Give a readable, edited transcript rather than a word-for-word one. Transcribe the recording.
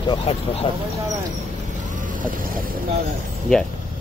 हट हट हट। जय।